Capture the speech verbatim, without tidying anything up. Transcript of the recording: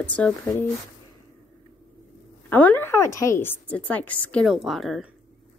It's so pretty. I wonder how it tastes. It's like Skittle water.